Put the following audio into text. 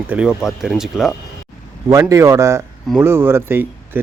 தெளிவாக பார்த்து தெரிஞ்சுக்கலாம். வண்டியோட முழு விவரத்தை.